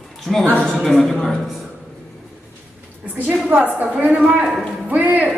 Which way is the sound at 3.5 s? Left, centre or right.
Right.